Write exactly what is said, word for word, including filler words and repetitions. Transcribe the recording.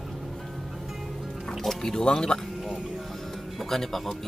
Kopi doang nih, Pak. Bukan nih, Pak, kopi.